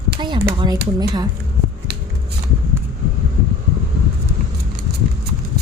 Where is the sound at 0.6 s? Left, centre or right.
Centre.